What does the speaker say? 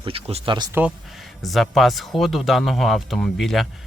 Старт-стоп. Запас ходу даного автомобіля.